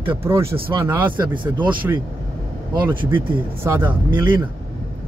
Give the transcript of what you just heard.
Proći se sva naselja bi se došli, ono će biti sada milina.